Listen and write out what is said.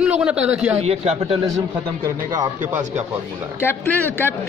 लोगों ने पैदा किया है। ये कैपिटलिज्म खत्म करने का आपके पास क्या फॉर्मूला है?